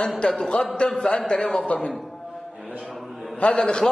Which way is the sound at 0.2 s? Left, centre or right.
Left.